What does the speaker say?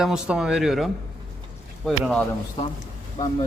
Adem Usta'ma veriyorum. Buyurun Adem Ustam. Ben böyle